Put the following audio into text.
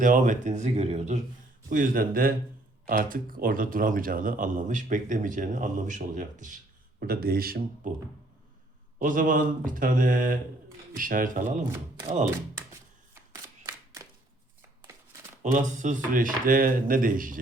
Devam ettiğinizi görüyordur. Bu yüzden de artık orada duramayacağını anlamış, beklemeyeceğini anlamış olacaktır. Burada değişim bu. O zaman bir tane işaret alalım mı? Alalım. Olası süreçte ne değişecek?